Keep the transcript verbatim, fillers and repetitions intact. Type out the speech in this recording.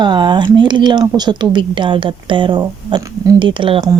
Ah, mahilig lang ako sa tubig dagat pero at hindi talaga ako.